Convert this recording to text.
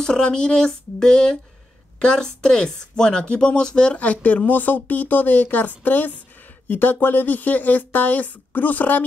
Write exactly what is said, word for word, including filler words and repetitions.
Ramírez de Cars tres. Bueno, aquí podemos ver a este hermoso autito de Cars tres. Y tal cual les dije, esta es Cruz Ramírez.